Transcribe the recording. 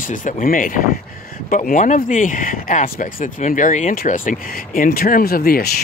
That we made. But one of the aspects that's been very interesting in terms of the